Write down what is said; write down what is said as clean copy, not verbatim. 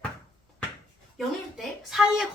0일 때 사이의.